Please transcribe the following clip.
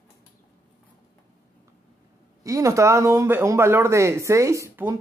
Y nos está dando un valor de 6.